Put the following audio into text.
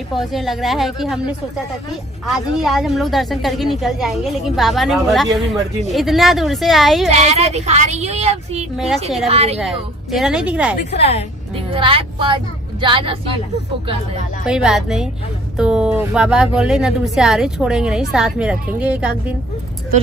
पहुंचे लग रहा है कि हमने सोचा था कि आज ही आज हम लोग दर्शन करके निकल जाएंगे, लेकिन बाबा ने बोला इतना दूर से आई, चेहरा दिखा रही हो या सीट? मेरा चेहरा भी दिख रहा है, चेहरा नहीं दिख रहा है? दिख रहा है, दिख रहा है, पर ज्यादा सीट पे फोकस है। कोई बात नहीं। तो बाबा बोले इतना दूर से आ रहे, छोड़ेंगे नहीं, साथ में रखेंगे एक आध दिन। तो।